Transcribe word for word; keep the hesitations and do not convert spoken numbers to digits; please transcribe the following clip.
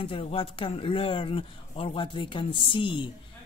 What can learn or what they can see.